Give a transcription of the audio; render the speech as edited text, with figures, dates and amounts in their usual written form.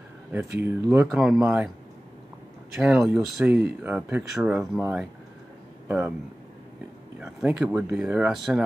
If you look on my channel, you'll see a picture of my, I think it would be there. I sent